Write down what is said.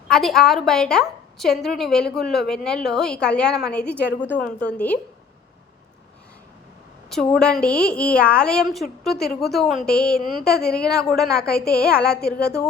అది ఆరు బయట చంద్రుని వెలుగుల్లో వెన్నెల్లో ఈ కళ్యాణం అనేది జరుగుతూ ఉంటుంది. చూడండి, ఈ ఆలయం చుట్టూ తిరుగుతూ ఉంటే ఎంత తిరిగినా కూడా నాకైతే అలా తిరుగుతూ.